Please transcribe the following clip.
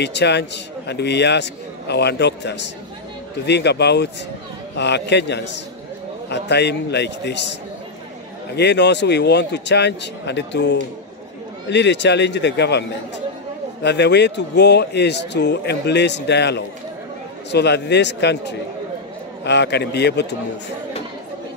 We charge and we ask our doctors to think about Kenyans at a time like this. Again, also we want to charge and to really challenge the government that the way to go is to embrace dialogue so that this country can be able to move.